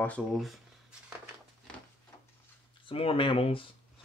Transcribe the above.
Fossils. Some more mammals.